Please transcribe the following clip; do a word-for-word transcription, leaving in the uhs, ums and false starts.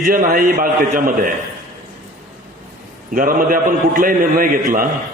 हाही भाग त्याच्यामध्ये आहे. घरामध्ये आपण कुठलाही निर्णय घेतला.